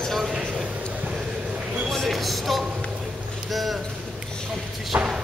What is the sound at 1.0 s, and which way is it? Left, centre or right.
Vehicle, right.